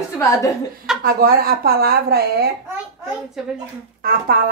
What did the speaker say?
Acostumada. Agora a palavra é... Deixa eu ver. A palavra.